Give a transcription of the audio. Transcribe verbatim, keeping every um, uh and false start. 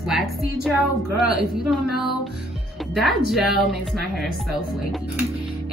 Waxy gel, girl, if you don't know, that gel makes my hair so flaky.